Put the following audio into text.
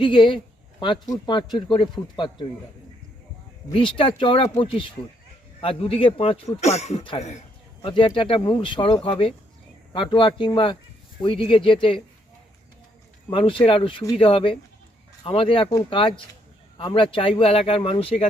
দিকে 5 foot 5 foot করে ফুটপাত তৈরি হবে। ব্রিজটার চওড়া 25 ফুট আর দুদিকে 5 ফুট 5 ফুট থাকবে। অর্থাৎ এটা একটা মূল সড়ক হবে। কাটোয়া কিংবা ওই দিকে যেতে মানুষের আরও সুবিধা হবে। আমাদের এখন কাজ, আমরা চাইবো এলাকার মানুষের কাছে।